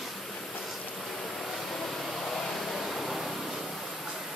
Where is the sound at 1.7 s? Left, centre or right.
Centre.